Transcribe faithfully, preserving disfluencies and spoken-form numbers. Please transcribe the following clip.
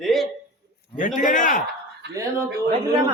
గట్టిగా. నేను.